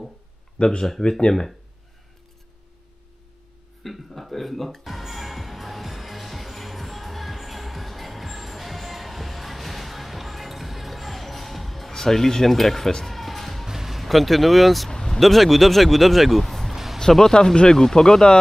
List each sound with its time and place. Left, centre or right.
0.6 s speech: left
3.8 s speech: centre
4.8 s music: centre
11.9 s speech: centre
13.0 s music: centre
13.7 s music: centre
14.0 s speech: centre
14.9 s vehicle: left
15.1 s speech: centre
16.7 s a sound: centre
17.2 s speech: centre